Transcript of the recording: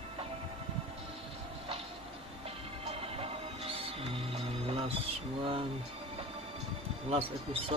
So, last one, last episode.